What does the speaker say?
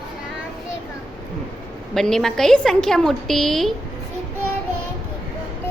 7 એકમ. બંનેમાં કઈ સંખ્યા મોટી? 70 1 71.